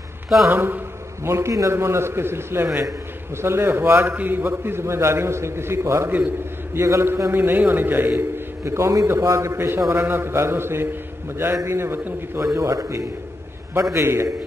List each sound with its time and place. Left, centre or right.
0.5 s a sound: right
1.3 s a man's voice: right
1.7 s a man's voice: right
6.1 s a man's voice: right
6.8 s a man's voice: right
8.2 s a man's voice: right
12.5 s a man's voice: right